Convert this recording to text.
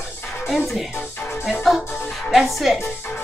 And down and up. That's it.